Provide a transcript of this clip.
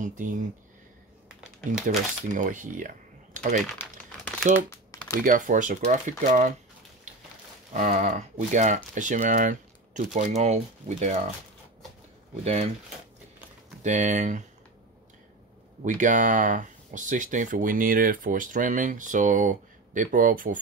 Something interesting over here. Okay, so we got first a graphic card. We got HDMI 2.0 with them. Then we got a system if we need it for streaming. So they provide for